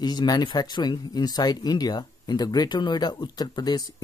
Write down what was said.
Is manufacturing inside India in the Greater Noida, Uttar Pradesh,